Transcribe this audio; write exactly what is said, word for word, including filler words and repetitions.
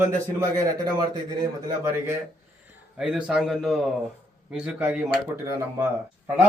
ಒಂದೇ ಸಿನಿಮಾಗೆ ನಟನೆ ಮಾಡ್ತಾ ಇದ್ದೀನಿ ಮೊದಲನೇ ಬಾರಿಗೆ. ಐದು ಸಾಂಗನ್ನು ಮ್ಯೂಸಿಕ್ ಆಗಿ ಮಾಡಿಕೊಟ್ಟಿರೋ ನಮ್ಮ ಪ್ರಣವ್.